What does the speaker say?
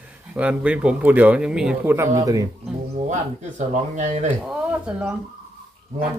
มันมีผมผู้เดียวยังมีผู้นำอยู่ตัวนี้ หมู่บ้านคือสลองไงเลย โอ้สลอง ม่วน